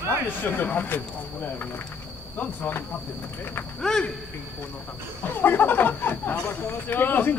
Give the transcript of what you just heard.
なんで師匠今日立ってんの？なんで座って立ってんの？健康のため。